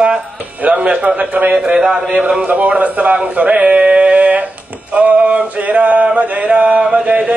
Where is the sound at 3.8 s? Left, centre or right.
Right.